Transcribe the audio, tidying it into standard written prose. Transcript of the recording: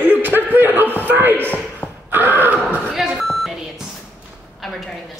You kicked me in the face! You guys are idiots. I'm returning this.